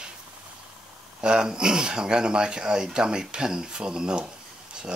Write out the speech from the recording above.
I'm going to make a dummy pin for the mill. So.